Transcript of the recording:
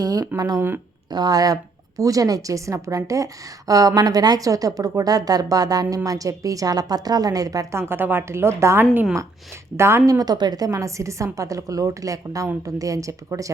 మనం పూజ అనేది చేసినప్పుడు అంటే మన వినాయక చవితి అప్పుడు కూడా దర్భ దానిమ్మ అని చెప్పి చాలా పత్రాలు అనేది పెడతాం కదా, వాటిల్లో దానిమ్మతో పెడితే మన సిరి సంపదలకు లోటు లేకుండా ఉంటుంది అని చెప్పి కూడా.